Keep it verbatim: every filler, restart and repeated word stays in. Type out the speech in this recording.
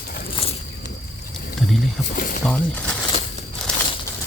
ตัวนี้เลยครับผมต่อเลย